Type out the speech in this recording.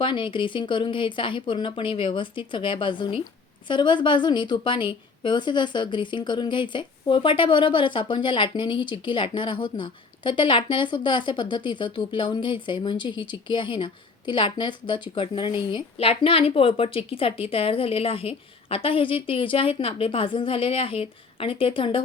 तुपाने greasing करून घ्यायचं आहे पूर्णपणे व्यवस्थित सगळ्या बाजूनी, सर्वच बाजूनी तुपाने व्यवस्थित असं ग्रीसिंग करून घ्यायचं आहे. पोळपाटाबरोबरच आपण ज्या लाटण्याने ही चिक्की लाटणार आहोत ना, तर त्या लाटण्याला सुद्धा अशा पद्धतीचं तूप लावून घ्यायचं आहे. म्हणजे ही चिक्की आहे ना ती लाटण्याला सुद्धा चिकटणार नाहीये. लाटणं आणि पोळपाट चिक्कीसाठी तयार झालेलं आहे. आता हे जे तीळ जे आहेत ना आपले भाजून झालेले आहेत आणि ते थंड.